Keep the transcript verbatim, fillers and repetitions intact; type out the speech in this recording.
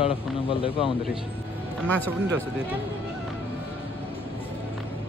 फोनमा बोल्दै पो आउँदो रहेछ। माछा पनि रहेछ त्यो।